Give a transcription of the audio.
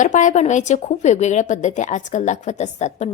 शंकरपाळ्या बनवायचे खूप वेगवेगळ्या पद्धती आजकाल दाखवत असतात, पण.